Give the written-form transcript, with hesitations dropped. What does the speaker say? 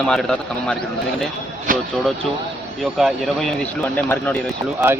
Market తర్వాత Khammam market ఉంటుంది. ఎందుకంటే సో చూడొచ్చు, ఈ యొక్క 28 ఇష్లు అంటే మార్కెట్ 20 ఇష్లు.